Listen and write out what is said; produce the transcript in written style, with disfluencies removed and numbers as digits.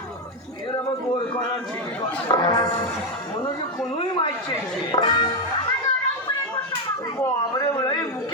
এর আবার গোর করার ঠিকই কথা। মনে হচ্ছে কোনোই মারছে। বাপরে, ওই বুকে।